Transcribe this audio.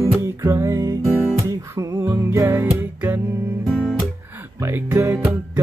มีใคร ที่ห่วงใยกัน ไม่เคยต้อง